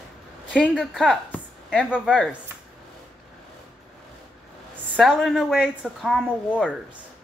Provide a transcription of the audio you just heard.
King of Cups in reverse. Sailing away to calmer waters.